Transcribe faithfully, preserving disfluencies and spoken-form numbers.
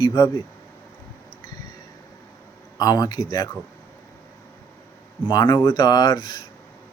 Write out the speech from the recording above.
কিভাবে? আমাকে দেখো, মানবতার।